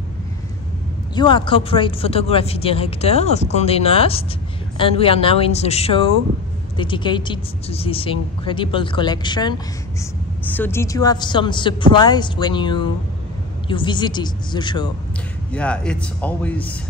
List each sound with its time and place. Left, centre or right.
1.1 s speech: left
15.5 s a man's voice: centre